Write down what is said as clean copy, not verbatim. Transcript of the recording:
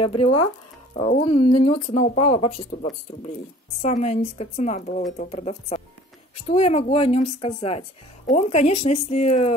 Приобрела, на него цена упала вообще 120 рублей. Самая низкая цена была у этого продавца. Что я могу о нем сказать? Он, конечно, если